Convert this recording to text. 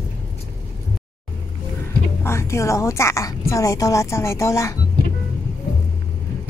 哇，條路好窄啊！就嚟到啦，就嚟到啦。